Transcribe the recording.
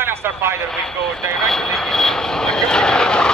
Italian Starfighter will go directly.